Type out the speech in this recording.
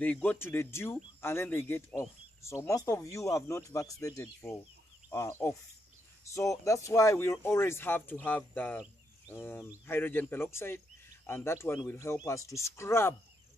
They go to the dew and then they get off. So most of you have not vaccinated for off. So that's why we always have to have the hydrogen peroxide, and that one will help us to scrub.